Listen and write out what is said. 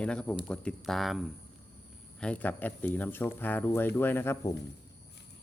นะครับผมกดติดตาม ให้กับแอดตีนำโชคพารวยด้วยนะครับผม